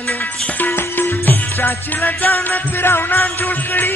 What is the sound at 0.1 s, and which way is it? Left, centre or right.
Music, left.